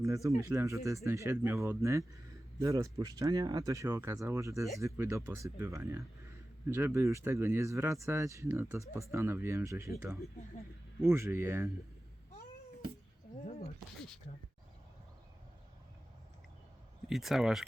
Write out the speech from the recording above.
Magnezu. Myślałem, że to jest ten siedmiowodny do rozpuszczania, a to się okazało, że to jest zwykły do posypywania. Żeby już tego nie zwracać, no to postanowiłem, że się to użyje. I cała